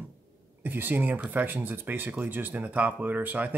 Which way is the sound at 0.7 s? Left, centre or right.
Right.